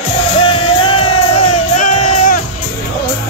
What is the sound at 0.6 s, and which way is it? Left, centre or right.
Music, centre.